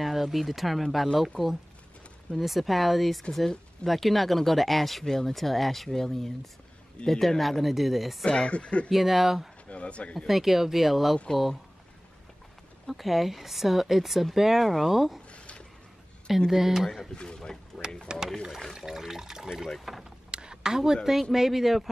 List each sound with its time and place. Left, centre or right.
0.0 s a man's voice: centre
2.3 s speech: centre
8.3 s speech: left
8.9 s speech: centre
9.7 s speech: left
10.2 s speech: centre
12.8 s speech: centre
15.3 s a sound: left
16.3 s speech: centre
17.1 s a man's voice: centre
18.1 s speech: centre
18.6 s speech: centre
20.2 s speech: centre